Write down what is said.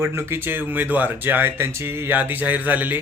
निवडणुकीचे उमेदवार जे आहेत त्यांची यादी जाहीर झालेली.